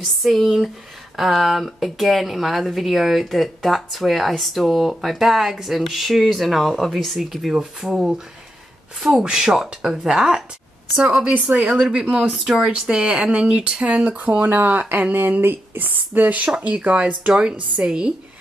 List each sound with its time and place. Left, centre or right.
0.0 s speech: centre
11.0 s speech: right
11.7 s speech: centre
12.0 s speech: right
12.4 s speech: centre
14.4 s speech: right
16.8 s speech: right